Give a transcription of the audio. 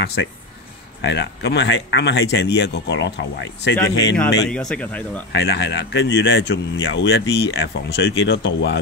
色，係啦。咁啊喺啱啱喺正呢一個角落頭位，寫住影下第 handmade。二個色就睇到啦。係啦係啦，跟住咧仲有一啲防水幾多度啊？